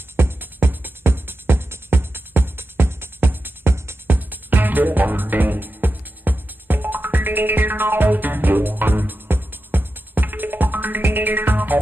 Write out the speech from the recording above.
(no speech)